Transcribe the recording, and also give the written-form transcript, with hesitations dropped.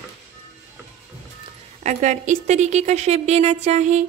अगर इस तरीके का शेप देना चाहें।